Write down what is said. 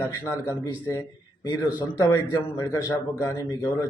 లక్షణాలు కనిపిస్తే మీరు సొంత వైద్యం మెడికల్ షాప్కి కానీ మీకు ఎవరో.